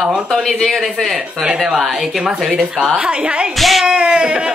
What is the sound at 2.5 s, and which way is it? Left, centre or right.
Speech, right.